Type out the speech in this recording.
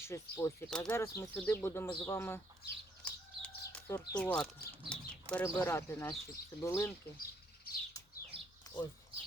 Спосіб. А зараз ми сюди будемо з вами сортувати, перебирати наші цибулинки. Ось.